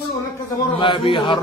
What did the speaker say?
ما بيهرب.